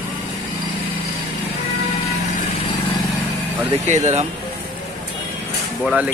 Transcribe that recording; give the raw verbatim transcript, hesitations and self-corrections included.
और देखिए इधर हम बोरा ले।